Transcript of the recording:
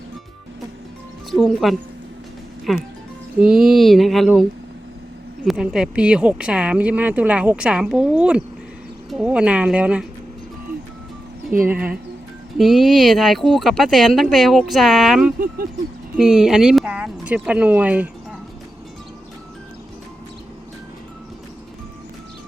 ซูมก่อน อ่ะ นี่นะคะลุง ตั้งแต่ปี63 25 ตุลา63ปูน โอ้ นานแล้วนะ นี่นะคะ นี่ถ่ายคู่กับป้าแตนตั้งแต่63นี่ อันนี้ กัน ชื่อป้านวย จ้ะ